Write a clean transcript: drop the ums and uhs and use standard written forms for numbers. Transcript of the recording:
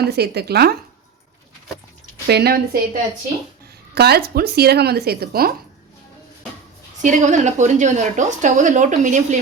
வந்து சேர்த்துக்கலாம். இப்போ எண்ணெய் வந்து சேர்த்தாச்சு. 1/4 ஸ்பூன் சீரகம் வந்து சேர்த்துப்போம். சீரகம் வந்து நல்லா பொரிஞ்சு வந்து வரட்டும். ஸ்டவ் வந்து low to medium flame.